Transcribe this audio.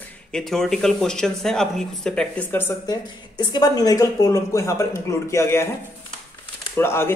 ये theoretical questions हैं, आप इनकी खुद से प्रैक्टिस कर सकते हैं। इसके बाद न्यूमेरिकल प्रॉब्लम को यहाँ पर इंक्लूड किया गया है। थोड़ा आगे।